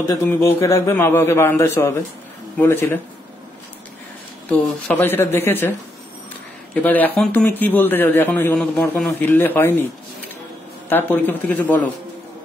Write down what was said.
মধ্যে তুমি বউকে রাখবে, মা বাবাকে বারান্দায় শোয়াবে বলেছিলে, তো সবাই সেটা দেখেছে। এবার এখন তুমি কি বলতে চাও যে এখনো তোমার কোনো হিল্লে হয়নি, তার পরিপ্রেক্ষিতে কিছু বলো।